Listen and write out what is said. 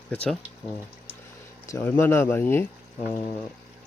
그렇죠? 자, 얼마나 많이